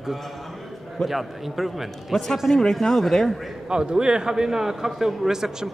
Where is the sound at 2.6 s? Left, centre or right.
Centre.